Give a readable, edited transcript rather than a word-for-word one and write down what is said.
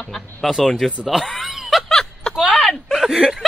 到时候你就知道。滚！